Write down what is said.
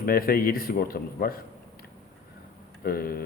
MF7 sigortamız var.